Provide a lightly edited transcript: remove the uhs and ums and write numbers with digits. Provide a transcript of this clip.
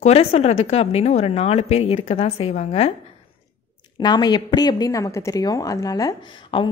குறை சொல்கிறதுக்கு அப்படின்னு ஒரு 4 பேர் இருக்க தான் செய்வாங்க. நாம் எப்படி அப்படின்னு நமக்கு தெரியும். அதனால் அவங்க.